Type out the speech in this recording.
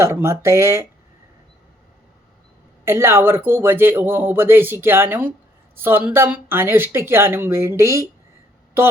ധർമ്മത്തെ എല്ലാവർക്കും ഉപദേശിക്കാനും സ്വന്തം അനുഷ്ഠിക്കാനും വേണ്ടി.